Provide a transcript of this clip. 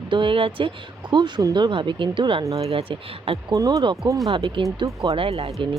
হয়ে গেছে, খুব সুন্দরভাবে কিন্তু রান্না হয়ে গেছে, আর কোনো রকমভাবে কিন্তু কড়ায় লাগেনি।